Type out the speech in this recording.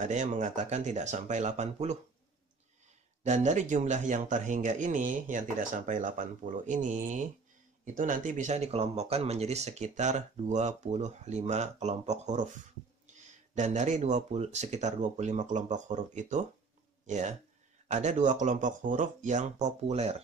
Ada yang mengatakan tidak sampai 80. Dan dari jumlah yang terhingga ini, yang tidak sampai 80 ini, itu nanti bisa dikelompokkan menjadi sekitar 25 kelompok huruf. Dan dari sekitar 25 kelompok huruf itu, ya, ada dua kelompok huruf yang populer.